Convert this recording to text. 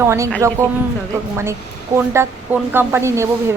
অনেক রকম, মানে কোনটা কোন কোম্পানি নেবো ভেবে।